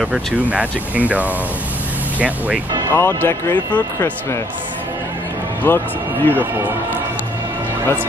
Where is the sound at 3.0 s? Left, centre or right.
Left.